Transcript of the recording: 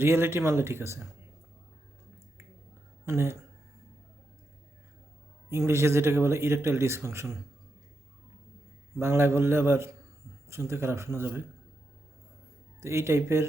Reality মানলে ঠিক আছে, মানে ইংলিশে যেটাকে বলে ইরেকটাইল ডিসফাংশন, বাংলায় বললে আবার শুনতে খারাপ শোনা যাবে। তো এই টাইপের।